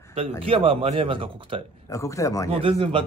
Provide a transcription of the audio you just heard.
大丈夫。木山は間に合いますか、国体。あ、国体は間に合います。もう全然。